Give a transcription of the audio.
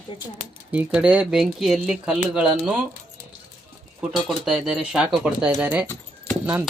ಈ ಕಡೆ ಬೆಂಕಿಯಲ್ಲಿ ಕಲ್ಲುಗಳನ್ನು ಪುಟ ಕೊಡ್ತಾ ಇದ್ದಾರೆ, ಶಾಖ ಕೊಡ್ತಾ ಇದ್ದಾರೆ. ನಾನು.